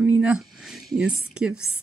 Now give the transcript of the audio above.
Mina jest kiepska.